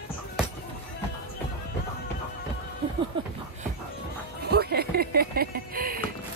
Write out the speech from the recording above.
뭐해?